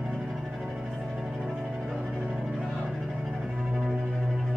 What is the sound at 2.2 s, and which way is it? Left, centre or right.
Music, right.